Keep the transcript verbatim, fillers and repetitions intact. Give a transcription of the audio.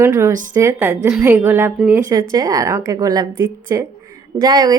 Rose day, তার জন্য এই গোলাপ নিয়ে এসেছে আর আমাকে গোলাপ দিচ্ছে। যাই হোক।